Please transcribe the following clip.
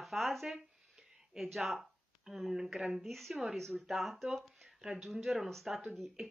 Fase è già un grandissimo risultato raggiungere uno stato di